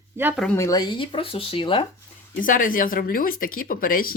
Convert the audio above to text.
Я промила її, просушила. І зараз я зроблю ось такі поперечні.